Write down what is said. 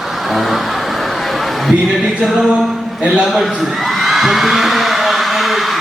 ബീന ടീച്ചറുടെ മോൻ എല്ലാം പഠിച്ചു.